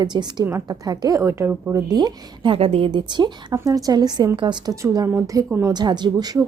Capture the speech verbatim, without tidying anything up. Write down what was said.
যে স্টিমারটা থাকে ওইটার উপরে দিয়ে ঢাকা দিয়ে দিচ্ছি। আপনারা চাইলে সেম কাজটা চুলার মধ্যে কোনো ঝাঁঝরি বসিয়েও।